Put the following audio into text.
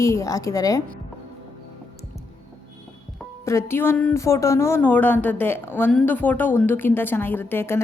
ಹಾಕಿದ್ದಾರೆ. ಪ್ರತಿಯೊಂದು ಫೋಟೋನೂ ನೋಡೋ ಅಂಥದ್ದೇ. ಒಂದು ಫೋಟೋ ಒಂದಕ್ಕಿಂತ ಚೆನ್ನಾಗಿರುತ್ತೆ, ಯಾಕಂದರೆ.